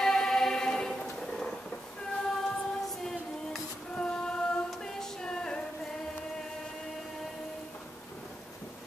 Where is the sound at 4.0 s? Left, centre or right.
Centre.